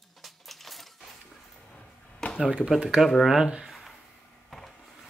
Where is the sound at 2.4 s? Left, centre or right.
Centre.